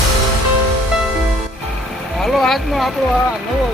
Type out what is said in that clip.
હાલો, આજનો આપણો આ નવો.